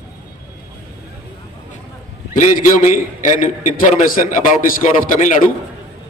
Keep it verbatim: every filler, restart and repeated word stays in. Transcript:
Please give me an information about the score of Tamil Nadu.